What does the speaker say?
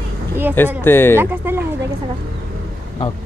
Y Estela. Blanca Estela es de que sacar. No.